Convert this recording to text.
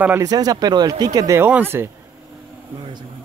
La licencia, pero del ticket de 11.